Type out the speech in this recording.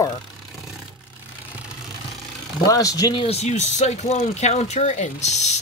Blast Genius use Cyclone Counter and